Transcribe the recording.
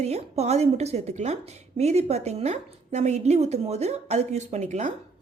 பாதி மட்டும் சேர்த்துக்கலாம். மீதி பார்த்திங்கன்னா நம்ம இட்லி ஊற்றும் போது அதுக்கு யூஸ் பண்ணிக்கலாம்.